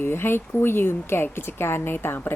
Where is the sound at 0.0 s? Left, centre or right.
Left.